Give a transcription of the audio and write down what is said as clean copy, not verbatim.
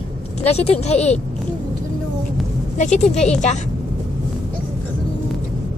แล้วคิดถึงใครอีก คิดถึงคุณลุง แล้วคิดถึงใครอีกอะ คุณ